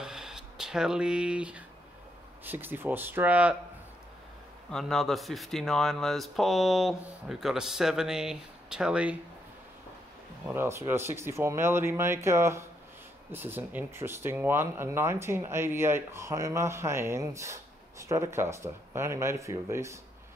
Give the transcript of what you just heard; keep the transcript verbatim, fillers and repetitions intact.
Tele, sixty-four Strat, another fifty-nine Les Paul. We've got a seventy Tele. What else? We've got a sixty-four Melody Maker. This is an interesting one. A nineteen eighty-eight Homer Haynes Stratocaster. They only made a few of these.